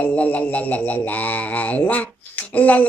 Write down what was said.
La la la la la la la la.